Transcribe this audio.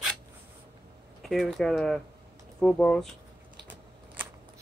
Okay, we got 4 balls.